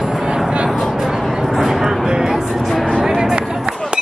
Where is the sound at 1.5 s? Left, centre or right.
Centre.